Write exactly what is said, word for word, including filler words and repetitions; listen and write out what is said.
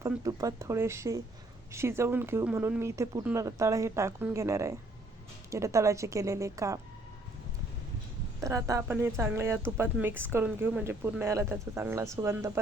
आपण तुपात थोडेसे शिजवून घेऊ, म्हणून मी इथे पूर्ण रताळं हे टाकून घेणार आहे, रताळाचे केलेले काप. तर आता आपण हे चांगलं या तुपात मिक्स करून घेऊ, म्हणजे पूर्ण याला त्याचा चांगला सुगंध पण.